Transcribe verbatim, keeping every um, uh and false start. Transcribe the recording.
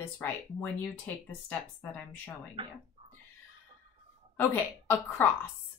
This right when you take the steps that I'm showing you. Okay, across.